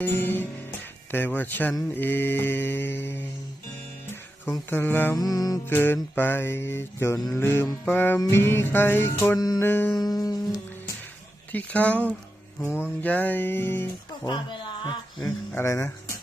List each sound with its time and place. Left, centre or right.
0.0 s music: left
4.7 s music: left
5.1 s mantra: left
5.6 s music: left
10.0 s music: left
11.5 s speech: centre
12.7 s music: left
14.3 s speech: left
15.5 s speech: left